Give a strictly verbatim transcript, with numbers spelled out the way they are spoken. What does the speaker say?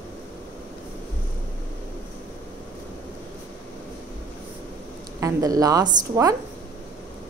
And the last one.